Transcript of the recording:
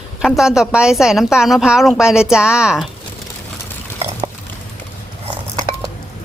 ขั้นตอนต่อไปใส่น้ำตาลมะพร้าวลงไปเลยจ้า